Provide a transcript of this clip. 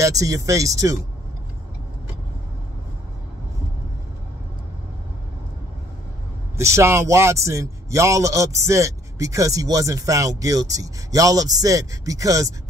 That to your face too. Deshaun Watson, y'all are upset because he wasn't found guilty. Y'all upset because